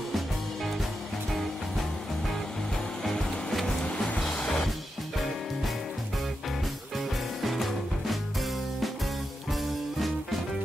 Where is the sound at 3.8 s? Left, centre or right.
Left.